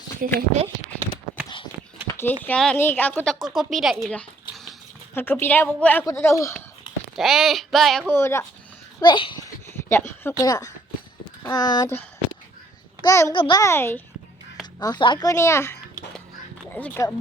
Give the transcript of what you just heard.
Okay, sekarang ni aku takut copyright je lah. Copyright apa buat aku tak tahu. Eh, bye aku nak. Baik. Sekejap, aku nak. Ah, tu. Bukan, bukan bye. Ah, maksud aku ni lah. Nak cakap.